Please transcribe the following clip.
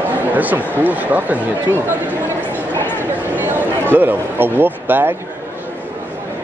There's some cool stuff in here too. Look at a wolf bag.